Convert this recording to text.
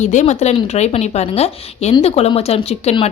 இதே மத்தில் நீங்கள் ட்ரை பண்ணி பாருங்கள். எந்த குழம்பு வச்சாலும் சிக்கன்,